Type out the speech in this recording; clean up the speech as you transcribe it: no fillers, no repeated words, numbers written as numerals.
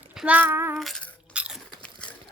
와.